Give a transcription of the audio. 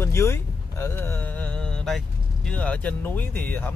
Bên dưới ở đây, chứ ở trên núi thì hổm.